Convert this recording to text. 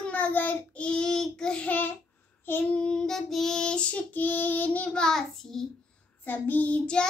मगर एक है हिंद देश के निवासी, सभी।